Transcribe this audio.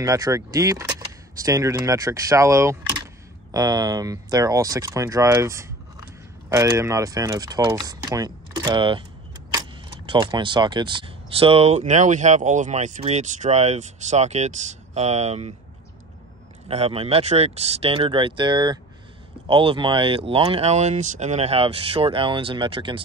Metric deep, standard and metric shallow. They're all 6-point drive. I am not a fan of 12 point sockets. So now we have all of my 3/8 drive sockets. I have my metric standard right there, all of my long Allens, and then I have short Allens and metric and